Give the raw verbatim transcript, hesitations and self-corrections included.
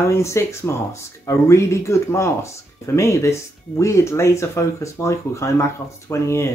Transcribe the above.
Halloween six mask, a really good mask. For me, this weird laser focus Michael coming back after twenty years.